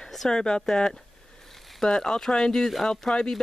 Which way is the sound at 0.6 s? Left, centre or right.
Centre.